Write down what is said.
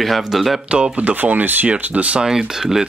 We have the laptop, the phone is here to the side. Let's